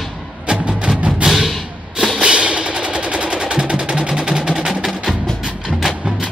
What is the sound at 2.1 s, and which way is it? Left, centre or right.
Music, right.